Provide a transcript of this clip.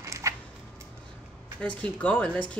Let's keep going. Let's keep.